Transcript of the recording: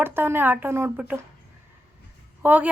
ಓಡ್ತಾವನೆ auto ನೋಡ್ಬಿಟ್ಟು ಹೋಗಿ.